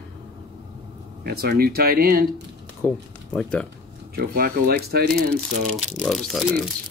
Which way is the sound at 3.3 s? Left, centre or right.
Centre.